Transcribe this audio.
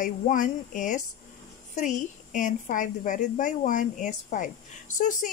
1 is 3, and 5 divided by 1 is 5. So,